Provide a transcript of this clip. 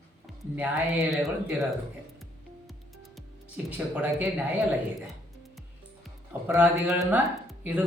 ನ್ಯಾಯಾಲಯಗಳು ಇರೋದಕ್ಕೆ ಶಿಕ್ಷೆ ಕೊಡೋಕ್ಕೆ ನ್ಯಾಯಾಲಯ ಇದೆ. ಅಪರಾಧಿಗಳನ್ನ ಹಿಡಿದು.